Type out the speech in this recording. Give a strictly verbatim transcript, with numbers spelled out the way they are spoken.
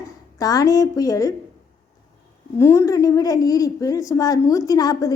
தானே புயல் மூன்று நிமிட நீடிப்பில் சுமார் நூற்றி நாற்பது.